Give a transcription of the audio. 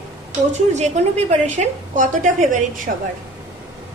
কচুর যে কোনো প্রিপারেশন কতটা ফেভারিট সবার।